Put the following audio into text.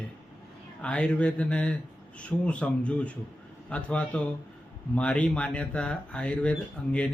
આયુર્વેદને શું સમજું છું અથવા તો મારી માન્યતા આયુર્વેદ અંગેની.